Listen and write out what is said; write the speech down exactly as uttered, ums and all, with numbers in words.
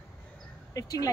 Lifting.